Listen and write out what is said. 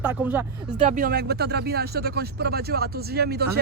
Taką, że z drabiną, jakby ta drabina jeszcze dokądś prowadziła, a tu z ziemi do ziemi.